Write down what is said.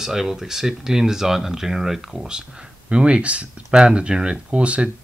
Disabled, accept clean design and generate course. When we expand the generate course set.